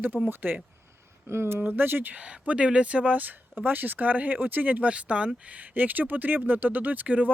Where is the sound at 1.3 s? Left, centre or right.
Right.